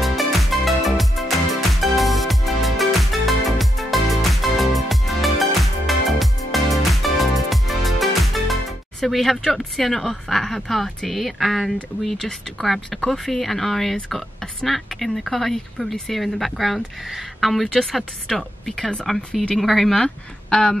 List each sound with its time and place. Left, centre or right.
0.0 s music: centre
10.2 s speech: centre
17.9 s speech: centre
20.0 s speech: left